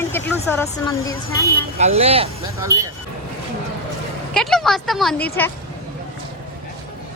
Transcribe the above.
કેટલું સરસ મંદિર છે ને. કેટલું મસ્ત મંદિર છે.